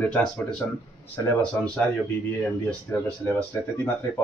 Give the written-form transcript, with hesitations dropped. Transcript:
Transportation syllabus अनुसार यो BBA एमबिएसतिरको सिलेबसले त्यति मात्रै।